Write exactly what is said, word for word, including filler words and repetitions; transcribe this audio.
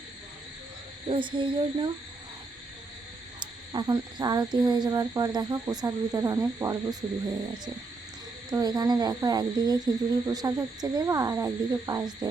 তো সেই জন্য এখন আরতি হয়ে যাওয়ার পর দেখো প্রসাদ বিতরণের পর্ব শুরু হয়ে গেছে। তো এখানে দেখো একদিকে খিচুড়ি প্রসাদ হচ্ছে দেওয়া, আর একদিকে পায়েস দেওয়া।